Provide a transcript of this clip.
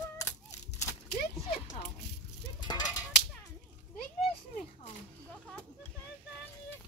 چی خوام؟ دیگهش می‌خوام.